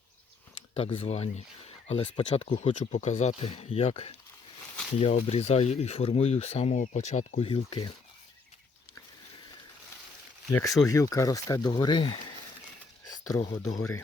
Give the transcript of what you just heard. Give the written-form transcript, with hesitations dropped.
Так звані. Але спочатку хочу показати, як я обрізаю і формую з самого початку гілки. Якщо гілка росте догори, строго догори,